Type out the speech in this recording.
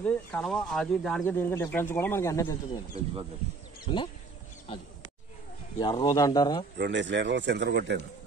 కలవ అది దానికి దీనికి డిఫరెన్స్ కూడా మనకి అన్నీ తెలుస్తుంది. తెలిసిపోతుంది. అది ఎర్ర రోజు అంటారా? 2 లీటర్లు సెంటర్ కొట్టాను.